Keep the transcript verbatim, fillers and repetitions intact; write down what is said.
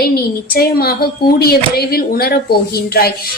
நீ நிச்சயமாக கூடிய விரைவில் உணரப் போகின்றாய்.